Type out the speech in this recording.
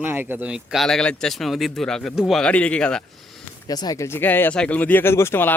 नाही का तुम्ही काला काला चष्म्यामध्ये धुवा गाडी लेके का. या सायकलची काय, या सायकलमध्ये एकच गोष्ट मला.